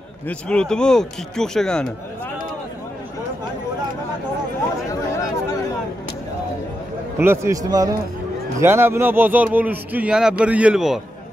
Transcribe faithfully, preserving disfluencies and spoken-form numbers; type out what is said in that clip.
Necha pul o'tdi bu? Kikka o'xshagani. Xullas eshitmadim. Yana buni bozor bo'lishi uchun yana bir yil bor.